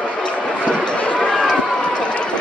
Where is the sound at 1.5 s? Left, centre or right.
Left.